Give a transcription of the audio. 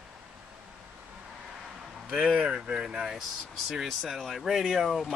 Very, very nice. Sirius satellite radio,